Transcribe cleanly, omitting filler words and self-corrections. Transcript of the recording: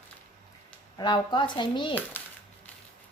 เราก็ใช้มีด